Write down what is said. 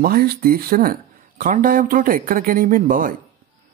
මහේෂ් තීක්ෂණ කණ්ඩායම තුළට එක් කර ගැනීමෙන් බවයි.